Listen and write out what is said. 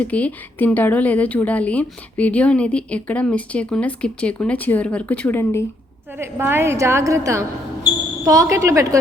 తింటాడో లేదో చూడాలి. వీడియో అనేది ఎక్కడ మిస్ చేయకుండా, స్కిప్ చేయకుండా చివరి వరకు చూడండి. సరే బాయ్, జాగ్రత్త. పాకెట్లో పెట్టుకో.